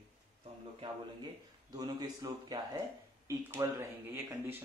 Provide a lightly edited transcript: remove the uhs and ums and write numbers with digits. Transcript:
तो हम लोग क्या बोलेंगे, दोनों के स्लोप क्या है, इक्वल रहेंगे। ये कंडीशन।